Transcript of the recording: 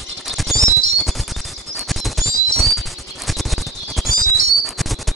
(no speech)